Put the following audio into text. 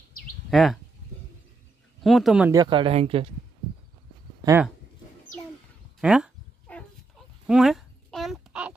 હે, હું તો મને દેખાડે હેંકર. હે હે, હું હે?